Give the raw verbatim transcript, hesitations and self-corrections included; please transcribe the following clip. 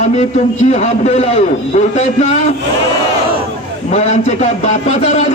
आम्ही तुमची half day लावू, बोलतायत ना? मग यांचे काय बापाचा राज?